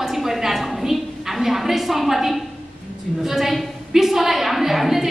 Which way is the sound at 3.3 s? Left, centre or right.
Centre.